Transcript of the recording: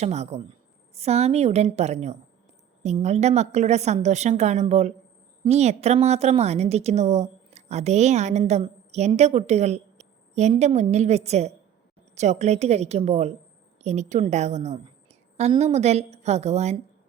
സന്തോഷമാകും. സ്വാമി ഉടൻ പറഞ്ഞു, നിങ്ങളുടെ മക്കളുടെ സന്തോഷം കാണുമ്പോൾ നീ എത്രമാത്രം ആനന്ദിക്കുന്നുവോ അതേ ആനന്ദം എന്റെ കുട്ടികൾ എന്റെ മുന്നിൽ വെച്ച് ചോക്ലേറ്റ് കഴിക്കുമ്പോൾ എനിക്കുണ്ടാകുന്നു. അന്നു മുതൽ ഭഗവാൻ